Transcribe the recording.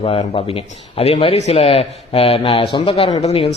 பார்ப்பீங்க. அதே மாதிரி சில சொந்தக்காரங்கிட்ட நீங்கள் வந்து.